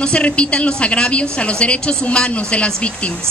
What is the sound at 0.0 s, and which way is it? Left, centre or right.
A woman's voice, left.